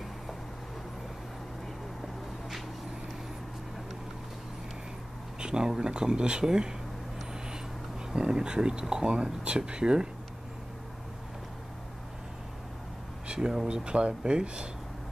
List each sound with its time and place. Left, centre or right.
5.4 s speech: right
8.2 s speech: right
13.4 s speech: centre
13.7 s speech: right